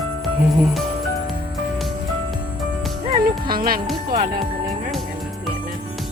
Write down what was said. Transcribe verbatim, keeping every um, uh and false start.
อืม นั่นอยู่ข้างนั้นคือตัวแล้วคนนี้งานอันเปียนะ